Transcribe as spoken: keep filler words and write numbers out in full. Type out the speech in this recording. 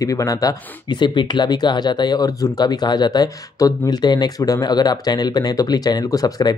बना था। इसे पिठला भी कहा जाता है और झुनका भी कहा जाता है। तो मिलते हैं नेक्स्ट वीडियो में। अगर आप चैनल पर नए तो प्लीज़ चैनल को सब्सक्राइब।